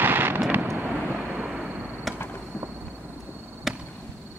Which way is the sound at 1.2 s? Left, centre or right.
Right.